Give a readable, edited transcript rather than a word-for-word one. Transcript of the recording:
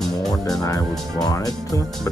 more than I would want it, but